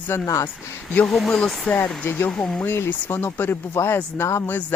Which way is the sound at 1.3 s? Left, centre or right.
Centre.